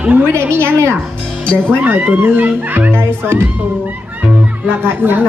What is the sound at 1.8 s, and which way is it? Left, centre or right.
A child's voice, right.